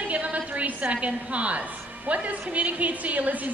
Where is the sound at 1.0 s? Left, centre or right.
Right.